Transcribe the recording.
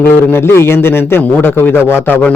ಬೆಂಗಳೂರಿನಲ್ಲಿ ಎಂದಿನಂತೆ ಮೋಡ ಕವಿದ ವಾತಾವರಣ.